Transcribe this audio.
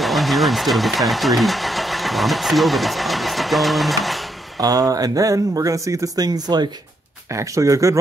On here instead of the factory grommet seal that is obviously gone. And then we're gonna see if this thing's like actually a good